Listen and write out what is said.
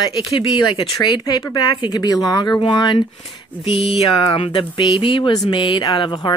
It could be like a trade paperback. It could be a longer one. The baby was made out of a